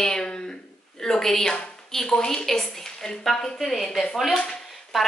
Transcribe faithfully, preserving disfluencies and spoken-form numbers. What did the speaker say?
Eh, lo quería. Y cogí este, el pack este de, de folios para